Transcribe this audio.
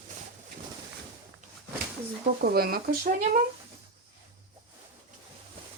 З боковими кишенями.